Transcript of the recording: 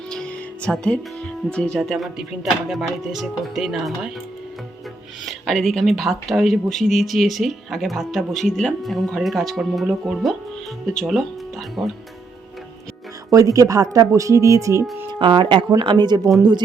সাথে, যে যাতে আমার টিফিনটা আমাকে বাড়িতে এসে করতেই না হয়। আর এদিকে আমি ভাতটা ওই যে বসিয়ে দিয়েছি, এসেই আগে ভাতটা বসিয়ে দিলাম, এখন ঘরের কাজকর্মগুলো করব। তো চলো তারপর ওইদিকে ভাতটা বসিয়ে দিয়েছি। আর এখন আমি যে বন্ধু।